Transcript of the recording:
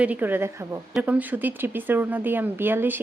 তৈরি করে দেখাবো। এরকম সুতি থ্রি পিসের ওড়না দিয়ে আমি 42।